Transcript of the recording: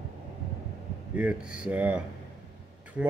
It's